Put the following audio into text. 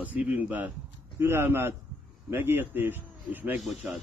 A szívünkbe türelmet, megértést és megbocsátást.